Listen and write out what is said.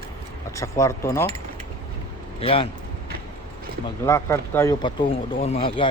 At sa kwarto, no? Ayan. Maglakad tayo patungo doon, mga guys.